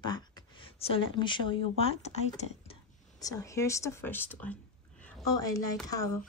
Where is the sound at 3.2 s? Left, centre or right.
Centre.